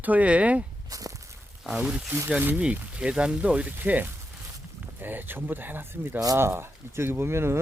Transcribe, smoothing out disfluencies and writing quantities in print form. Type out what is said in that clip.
터에 우리 주의자님이 계단도 이렇게 전부 다 해놨습니다. 이쪽에 보면은.